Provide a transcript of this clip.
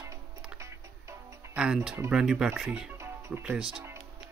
and a brand new battery replaced.